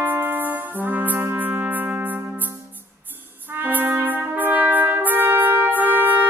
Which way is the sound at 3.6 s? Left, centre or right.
Right.